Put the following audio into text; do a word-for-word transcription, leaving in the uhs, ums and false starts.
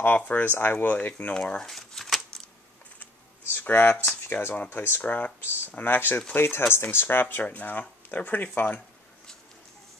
Offers I will ignore. Scraps, if you guys wanna play Scraps. I'm actually playtesting Scraps right now. They're pretty fun.